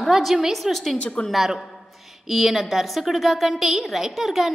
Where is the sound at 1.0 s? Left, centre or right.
Left.